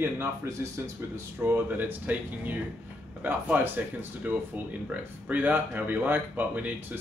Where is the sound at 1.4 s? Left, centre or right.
Right.